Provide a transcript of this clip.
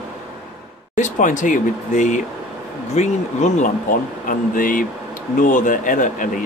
This point here with the green run lamp on and the no other error LED.